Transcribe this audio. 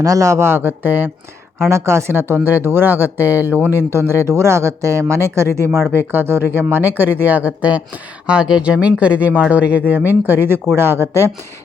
ಲಾಭ ಆಗುತ್ತೆ, ಹಣಕಾಸಿನ ತೊಂದರೆ ದೂರ ಆಗುತ್ತೆ, ಲೋನಿನ ತೊಂದರೆ ದೂರ ಆಗುತ್ತೆ, ಮನೆ ಖರೀದಿ ಮಾಡಬೇಕಾದವರಿಗೆ ಮನೆ ಖರೀದಿ ಆಗುತ್ತೆ, ಹಾಗೆ ಜಮೀನು ಖರೀದಿ ಮಾಡೋರಿಗೆ ಜಮೀನು ಖರೀದಿ ಕೂಡ ಆಗುತ್ತೆ.